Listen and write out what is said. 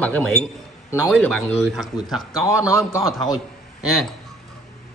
Bằng cái miệng, nói là bằng người thật việc thật, có nói không có là thôi nha.